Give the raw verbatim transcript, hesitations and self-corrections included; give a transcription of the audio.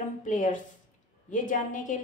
Players, ये जानने के।